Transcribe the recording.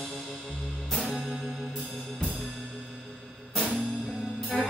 (no speech)